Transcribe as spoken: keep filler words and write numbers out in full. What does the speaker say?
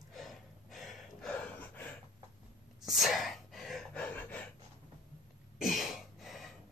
Seven. Eight.